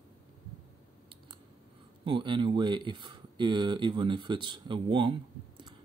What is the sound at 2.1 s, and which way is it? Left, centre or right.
Speech, centre.